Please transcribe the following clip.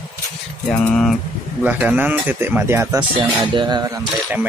Yang belah kanan titik mati atas yang ada rantai temeng.